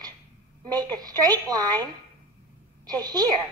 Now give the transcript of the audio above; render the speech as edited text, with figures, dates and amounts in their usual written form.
Make a straight line to here.